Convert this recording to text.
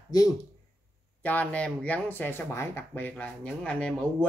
Zin cho anh em gắn xe 67, đặc biệt là những anh em ở quê.